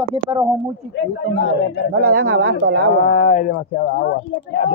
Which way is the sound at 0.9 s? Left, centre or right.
Left.